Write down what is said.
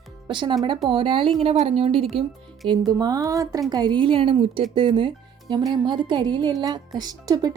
പക്ഷെ നമ്മുടെ പോരാളി ഇങ്ങനെ പറഞ്ഞുകൊണ്ടിരിക്കും, എന്തുമാത്രം കരിയിലാണ് മുറ്റത്ത് എന്ന്. ഞാൻ പറയാം, അമ്മ അത് കരിയിലല്ല, കഷ്ടപ്പെട്ട്.